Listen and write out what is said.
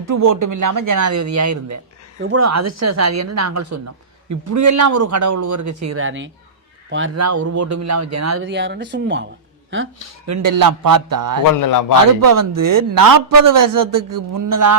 போட்டும் இல்லாமல் ஜனாதிபதியாக இருந்தேன். எவ்வளோ அதிர்ஷ்டசாலி என்று நாங்கள் சொன்னோம். இப்படியெல்லாம் ஒரு கடவுள் ஒருவருக்கு செய்கிறானே பாருடா, ஒரு போட்டும் இல்லாமல் ஜனாதிபதி யாருன்னு சும்மாவா என்றெல்லாம் பார்த்தா புகழ்ந்தெல்லாம் பாடி. அது இப்ப வந்து 40 வருஷத்துக்கு முன்னதாக.